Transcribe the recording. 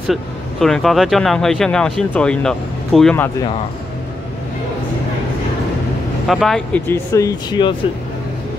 次，左营发车将南回线开往新左营的普悠玛自强号。拜拜，以及4172次。